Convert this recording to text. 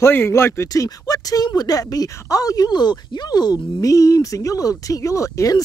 Playing like the team. What team would that be? Oh, you little memes and your little team, your little